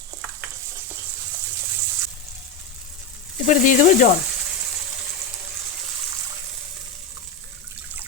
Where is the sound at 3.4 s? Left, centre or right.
Left.